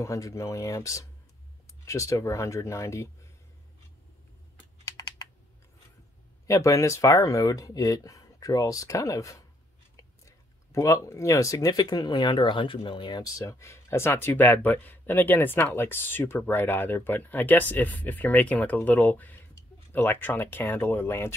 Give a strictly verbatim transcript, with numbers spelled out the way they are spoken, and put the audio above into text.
hundred milliamps, just over a hundred ninety. Yeah, but in this fire mode, it draws kind of, well, you know, significantly under a hundred milliamps, so that's not too bad. But then again, it's not like super bright either. But I guess if, if you're making like a little electronic candle or lantern,